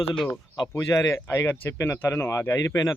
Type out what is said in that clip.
రోజులు ఆ పూజారి అయ్యగారు చెప్పిన తరుణం అది అయిపోయిన.